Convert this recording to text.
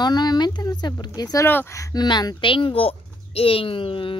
No, normalmente no sé por qué. Solo me mantengo en.